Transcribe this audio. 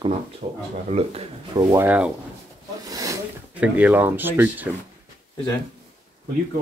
Gone up top to have a look for a way out. I think the alarm spooked him. Is it? Well, you go.